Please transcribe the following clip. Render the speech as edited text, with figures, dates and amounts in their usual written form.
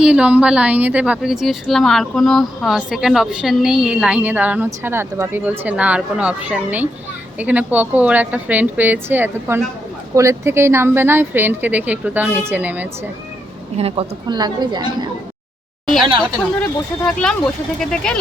এই লম্বা লাইনেতে বাপিকে জিজ্ঞেস করলাম আর কোনো সেকেন্ড অপশান নেই এই লাইনে দাঁড়ানো ছাড়া? তো বাপি বলছে না, আর কোনো অপশান নেই। এখানে পকো ওর একটা ফ্রেন্ড পেয়েছে, এতক্ষণ কোলের থেকেই নামবে না, ওই ফ্রেন্ডকে দেখে একটু তাও নিচে নেমেছে। এখানে কতক্ষণ লাগবে জানি না। এতক্ষণ ধরে বসে থাকলাম, বসে থেকে থেকে।